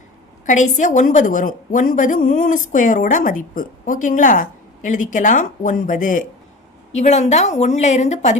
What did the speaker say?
கடைசியாக 9 வரும். 9 3 ஸ்கொயரோட மதிப்பு. ஓகேங்களா? எழுதிக்கலாம் 9. இவ்வளோ தான் 1ல இருந்து 13.